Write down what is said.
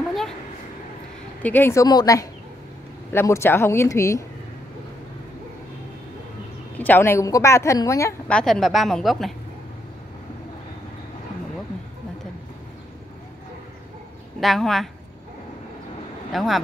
Nhé. Thì cái hình số 1 này là một chảo hồng yên thủy. Cái chảo này cũng có 3 thân quá nhá, 3 thân và 3 mỏng gốc này. Mỏng gốc này, 3 thân. Đang hoa. Đang hoa.